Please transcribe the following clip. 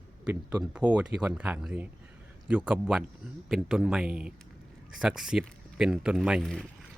เป็นต้นโพธิ์ที่ค่อนข้างสิอยู่กับวัดเป็นต้นไม้ ศักดิ์สิทธิ์เป็นต้นไม้